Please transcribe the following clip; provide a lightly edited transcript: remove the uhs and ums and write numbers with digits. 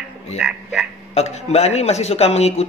Iya. Aja. Oke, Mbak Ani masih suka mengikuti